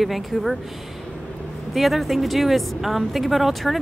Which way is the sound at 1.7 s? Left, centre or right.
Centre.